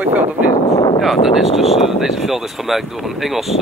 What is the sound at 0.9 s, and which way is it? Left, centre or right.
Speech, centre.